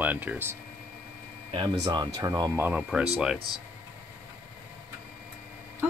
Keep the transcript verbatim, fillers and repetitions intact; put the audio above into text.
Enters. Amazon, turn on Monoprice lights.